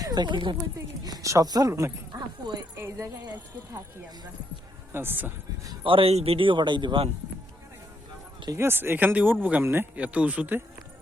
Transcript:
সব চালু নাকি? আপু, এই জায়গায় আজকে থাকি আমরা। আচ্ছা, আর এই ভিডিও পাঠাই দিবান, ঠিক আছে? এখান দিয়ে উঠবো কেমনে এত উঁচুতে?